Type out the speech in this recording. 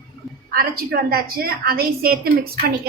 அரைச்சிட்டு வந்தாச்சு. அதையும் சேர்த்து மிக்ஸ் பண்ணிக்கலாம்.